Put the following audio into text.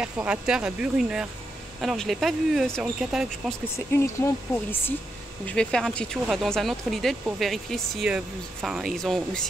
Perforateur burineur. Alors, je ne l'ai pas vu sur le catalogue, je pense que c'est uniquement pour ici. Donc, je vais faire un petit tour dans un autre Lidl pour vérifier si ils ont aussi.